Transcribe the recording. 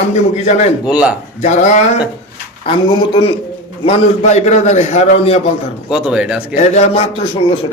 দাম দিব কি জানেন? গোল্লা। যারা আমগো মতন মানুষ ভাই বেড়াদারে হ্যারাও নিয়ে পাল্টার। কত ভাই এটা আজকে? এটা মাত্র 1600।